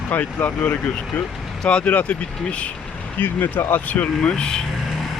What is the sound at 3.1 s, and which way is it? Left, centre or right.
Speech, left.